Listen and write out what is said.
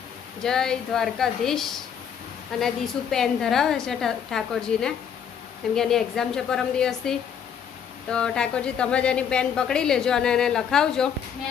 જય દ્વારકાધીશ. અને દીસુ પેન ધરાવે છે ઠાકોરજીને, કેમ કે એની એક્ઝામ છે પરમ દિવસથી. તો ઠાકોરજી, તમે જ એની પેન પકડી લેજો અને એને લખાવજો.